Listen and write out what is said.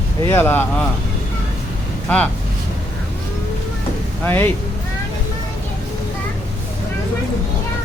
వెయ్యాలా? వేయి.